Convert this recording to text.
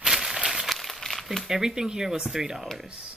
I think everything here was $3.